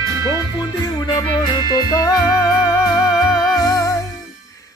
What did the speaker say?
Confundí un amor total.